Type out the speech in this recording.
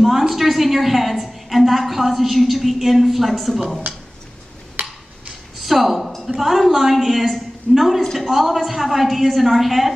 Monsters in your heads, and that causes you to be inflexible. So, the bottom line is, notice that all of us have ideas in our head.